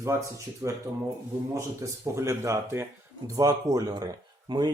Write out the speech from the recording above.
24-му ви можете споглядати два кольори. Ми